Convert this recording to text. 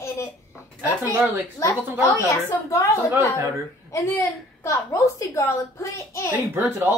In it. Add some garlic, sprinkle some garlic powder. Some garlic powder. And then got roasted garlic, put it in. Then you burnt it all.